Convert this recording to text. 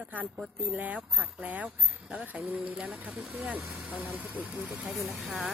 เราทานโปรตีนแล้วผักแล้ว แล้วก็ไขมันดีแล้วนะคะเพื่อนๆลองนำเทคนิคนี้ไปใช้ดูนะคะ